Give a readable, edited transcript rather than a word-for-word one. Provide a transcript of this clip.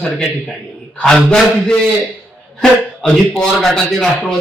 सारख्या ठिकाणी खासदार तिथे अजित पवार गटाचे राष्ट्रवादी.